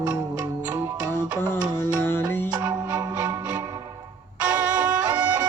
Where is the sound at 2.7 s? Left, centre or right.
Right.